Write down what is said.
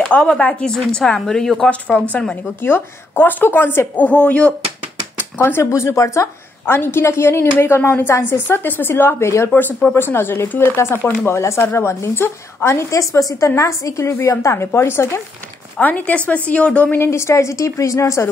अब बाँकी जुन छ हाम्रो यो कस्ट फङ्सन भनेको के हो, कस्टको कन्सेप्ट, ओहो यो कन्सेप्ट बुझ्नुपर्छ। अनि किनकि यो नि न्युमेरिकलमा आउने चान्सेस छ। त्यसपछि ल of variable proportion हजुरले 12 क्लासमा पढ्नुभयो होला सर र भनिदिन्छु। अनि त्यसपछि त नास इक्विलिब्रियम त हामीले पढिसक्यौँ। अनि त्यसपछि यो डोमिनेन्ट स्ट्राटेजी प्रिजनर्सहरू।